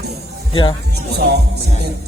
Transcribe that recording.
เดี๋ยว 12 11